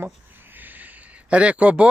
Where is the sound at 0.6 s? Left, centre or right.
Right.